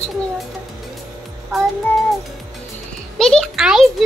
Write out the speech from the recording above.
नहीं होता। और मैं मेरी आईज।